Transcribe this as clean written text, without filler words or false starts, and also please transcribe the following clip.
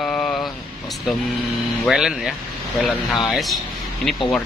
Custom Whelen ya, Whelen HS. Ini power.